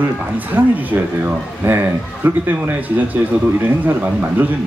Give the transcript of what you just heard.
많이 사랑해 주셔야 돼요. 네, 그렇기 때문에 지자체에서도 이런 행사를 많이 만들어주는.